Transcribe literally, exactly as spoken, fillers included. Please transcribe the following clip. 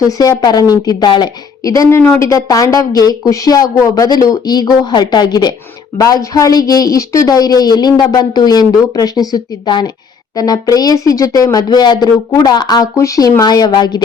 ಸೊಸೆಯ ಪರ ನಿಂತಿದ್ದಾಳೆ. ಇದನ್ನು ನೋಡಿದ ತಾಂಡವ್ಗೆ ಖುಷಿಯಾಗುವ ಬದಲು ಈಗೋ ಹರ್ಟ್ ಆಗಿದೆ. ಭಾಗ್ಯಾಳಿಗೆ ಇಷ್ಟು ಧೈರ್ಯ ಎಲ್ಲಿಂದ ಬಂತು ಎಂದು ಪ್ರಶ್ನಿಸುತ್ತಿದ್ದಾನೆ. ತನ್ನ ಪ್ರೇಯಸಿ ಜೊತೆ ಮದುವೆಯಾದರೂ ಕೂಡ ಆ ಖುಷಿ ಮಾಯವಾಗಿದೆ.